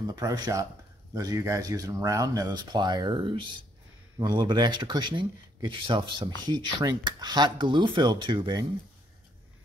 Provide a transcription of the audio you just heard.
From the pro shop, those of you guys using round nose pliers, you want a little bit of extra cushioning? Get yourself some heat shrink hot glue filled tubing.